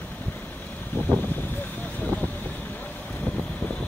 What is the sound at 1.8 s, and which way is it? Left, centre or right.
Vehicle, left.